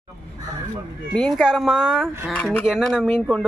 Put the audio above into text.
மீன்காரம்மா, இன்னைக்கு என்னென்ன மீன் கொண்டு